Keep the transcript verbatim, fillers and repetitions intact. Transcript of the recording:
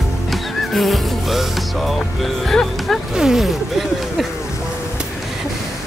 Let's all build a better world.